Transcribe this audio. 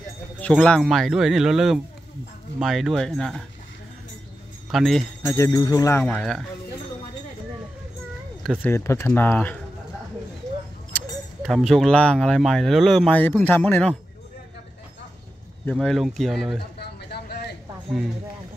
ช่วงล่างใหม่ด้วยนี่เราเริ่ม ใหม่ด้วยนะ คันนี้น่าจะบิวช่วงล่างใหม่แล้ว เกษตรพัฒนา ทำช่วงล่างอะไรใหม่แล้วเริ่มใหม่เพิ่งทำบ้างเนี่ยเนาะ ยังไม่ลงเกี่ยวเลย